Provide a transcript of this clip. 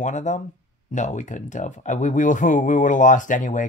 One of them? No, we couldn't have. We would have lost anyway.